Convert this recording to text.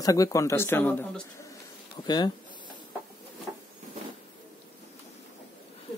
থাকবে কন্ট্রাস্টের মধ্যে। ওকে।